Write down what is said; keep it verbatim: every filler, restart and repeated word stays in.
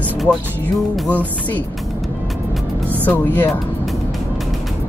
What you will see. So yeah.